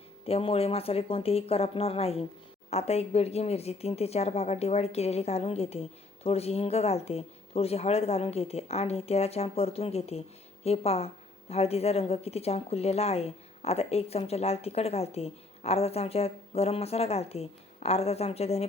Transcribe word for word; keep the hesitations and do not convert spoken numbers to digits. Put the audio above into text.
त्यामुळे मसाले कोणतेही करपणार नाही. आता एक बेडगी मिरची तीन ते चार भागात डिवाईड केलेली घालून घेते. थोडीशी हिंग घालते, थोडीशी हळद घालून घेते आणि त्याला छान परतून घेते. हे पहा, हळदीचा रंग किती छान खुललेला आहे. आता एक चमचा लाल तिखट घालते, अर्धा चमचा गरम मसाला घालते, अर्धा चमचा धने.